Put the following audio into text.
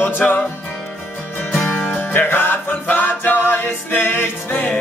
Mutter. Der Rat von Vater ist nichts wert.